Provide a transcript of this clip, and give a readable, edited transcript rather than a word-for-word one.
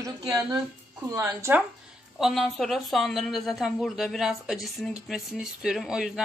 Kuyruk yağını kullanacağım. Ondan sonra soğanlarım da zaten burada, biraz acısının gitmesini istiyorum. O yüzden.